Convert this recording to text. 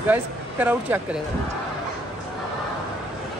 Guys crowd check करें।